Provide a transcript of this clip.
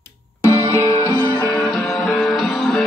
(no speech)